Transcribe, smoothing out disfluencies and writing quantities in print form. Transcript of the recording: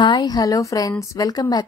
Hi hello friends, welcome back.